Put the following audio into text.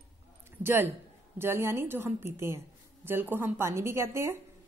जल, जल यानी जो हम पीते हैं, जल को हम पानी भी कहते हैं।